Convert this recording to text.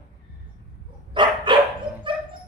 (no speech)